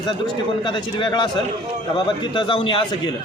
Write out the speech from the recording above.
दृष्टिकोन कदाचित वेगळा असेल का बाबा तिथं जाऊन या असं केलं.